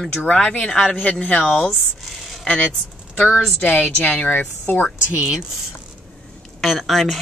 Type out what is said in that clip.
I'm driving out of Hidden Hills, and it's Thursday, January 14th, and I'm